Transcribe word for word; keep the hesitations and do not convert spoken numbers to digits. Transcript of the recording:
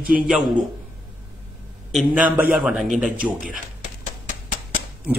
Egy'enjawulo. Ennamba ya Rwanda ngenda gyogera.